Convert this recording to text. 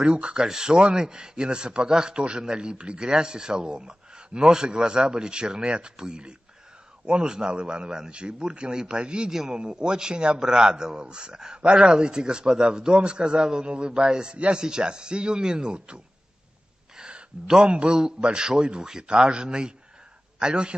Брюк кальсоны и на сапогах тоже налипли грязь и солома. Нос и глаза были черны от пыли. Он узнал Ивана Ивановича и Буркина и, по-видимому, очень обрадовался. «Пожалуйте, господа, в дом», — сказал он, улыбаясь. «Я сейчас, сию минуту». Дом был большой, двухэтажный. Алехин